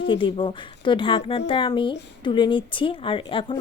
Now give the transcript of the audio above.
দিব। তো ঢাকনাটা আমি তুলে নিচ্ছি। আর এখন।